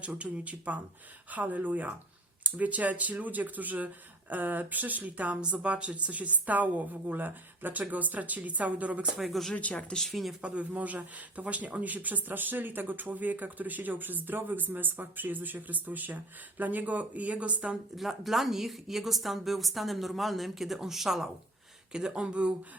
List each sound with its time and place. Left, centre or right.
0.0 s a woman's voice: right
5.4 s a woman's voice: right
9.1 s speech: centre
9.6 s speech: left
10.1 s speech: centre
10.4 s a woman's voice: right
17.9 s speech: centre